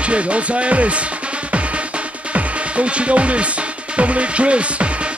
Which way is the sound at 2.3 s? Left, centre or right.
Right.